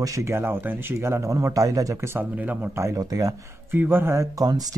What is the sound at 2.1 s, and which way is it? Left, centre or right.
Speech, right.